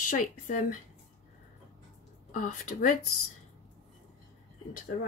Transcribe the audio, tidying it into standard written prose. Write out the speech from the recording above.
Shape them afterwards into the right.